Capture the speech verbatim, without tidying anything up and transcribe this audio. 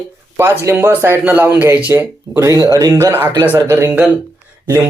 पाच लिंब साईडनं लावून घ्यायचे, रिंग रिंगण आखल्यासारखं रिंगण लिंब.